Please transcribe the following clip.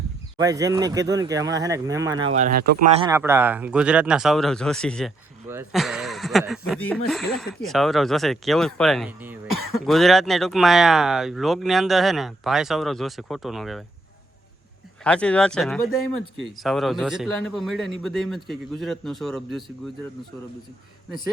ભાઈ, જેમ મેં કીધું ને કે હમણાં છે ને એક મહેમાન આવવાના છે. ટૂંકમાં છે ને આપણા ગુજરાતના સૌરવ જોશી છે. બસ બસ. બધી એમ જ કેલા સત્યા. સૌરવ જોશી કેવું જ પડે ને ગુજરાતની. ટૂંકમાં અહીંયા લોકની અંદર છે ને ભાઈ, સૌરવ જોશી ખોટું ન કહેવાય, સાચી જ વાત છે ને? બધા એમ જ કે. સૌરવ જોશી. જેટલાને પણ મળ્યા ને એ બધા એમ જ કહે કે ગુજરાતનો સૌરભ જોશી, ગુજરાતનો સૌરભ જોશી ને.